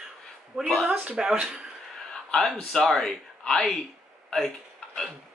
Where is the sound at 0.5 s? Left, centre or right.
Centre.